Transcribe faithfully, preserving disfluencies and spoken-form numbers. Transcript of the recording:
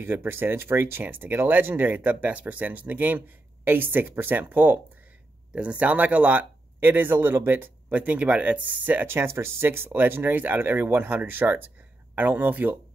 Good percentage for a chance to get a legendary, the best percentage in the game, a six percent pull. Doesn't sound like a lot. It is a little bit, but think about it. That's a chance for six legendaries out of every one hundred shards. I don't know if you'll